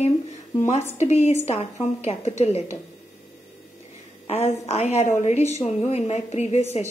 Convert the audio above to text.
Must be start from capital letter, as I had already shown you in my previous session.